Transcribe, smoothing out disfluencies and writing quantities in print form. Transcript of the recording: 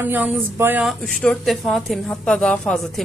Yalnız bayağı 3-4 defa temiz, hatta daha fazla.